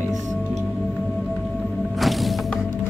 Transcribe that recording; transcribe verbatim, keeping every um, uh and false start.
Guys.